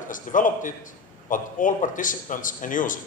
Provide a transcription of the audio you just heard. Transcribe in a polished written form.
Has developed it, but all participants can use it.